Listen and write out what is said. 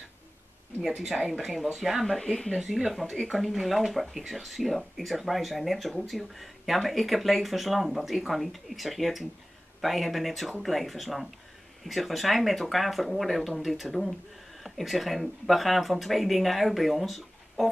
Jetty zei in het begin wel eens, ja, maar ik ben zielig, want ik kan niet meer lopen. Ik zeg, zielig? Ik zeg, wij zijn net zo goed zielig. Ja, maar ik heb levenslang, want ik kan niet. Ik zeg, Jetty, wij hebben net zo goed levenslang. Ik zeg, we zijn met elkaar veroordeeld om dit te doen. Ik zeg, en we gaan van twee dingen uit bij ons. Of